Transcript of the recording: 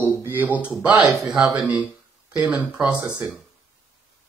Be able to buy if you have any payment processing.